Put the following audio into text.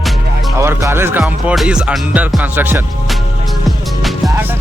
Our college compound is under construction.